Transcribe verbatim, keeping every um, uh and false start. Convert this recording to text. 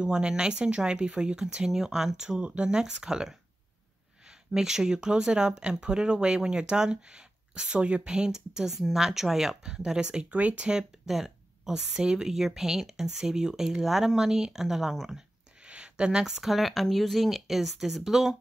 You want it nice and dry before you continue on to the next color. Make sure you close it up and put it away when you're done so your paint does not dry up. That is a great tip that will save your paint and save you a lot of money in the long run. The next color I'm using is this blue.